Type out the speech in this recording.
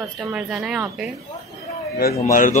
Customers है ना यहाँ पे। हमारे तो।